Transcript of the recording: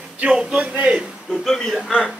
Qui ont donné de 2001.